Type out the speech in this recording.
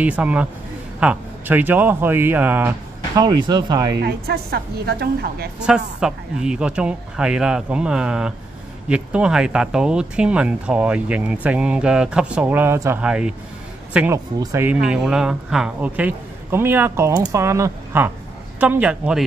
機芯啦嚇。除咗去Power Reserve 係係72個鐘頭嘅。 72個鐘係啦，咁啊，亦都係達到天文台認證嘅級數啦，就係正6負4秒啦嚇。OK，咁依家講翻啦嚇，今日我哋。